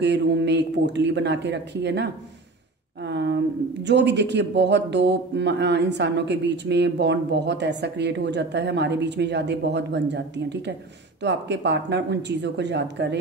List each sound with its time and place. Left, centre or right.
0.0 s speech: right
3.1 s speech: right